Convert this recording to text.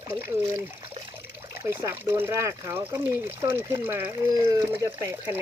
บังเอิญ ไปสับโดนรากเขาก็มีอีกต้นขึ้นมา เออ มันจะแตกแขน